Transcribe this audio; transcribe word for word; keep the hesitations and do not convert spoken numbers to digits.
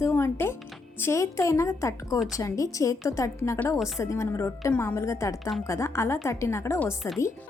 అంటే చేత్తో అయినా తట్టుకోవచ్చండి. చేత్తో తట్టినా కూడా వస్తుంది. మనం రొట్టె మామూలుగా తడతాం కదా, అలా తట్టినా కూడా వస్తుంది.